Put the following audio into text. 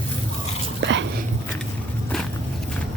ไป